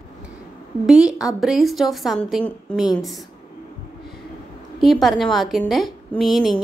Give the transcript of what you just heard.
Be abreast of something means. ഈ പറഞ്ഞ വാക്കിന്റെ മീനിങ്.